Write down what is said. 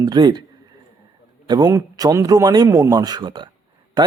এবং চন্দ্র মানেই মন মানসিকতা। তাই।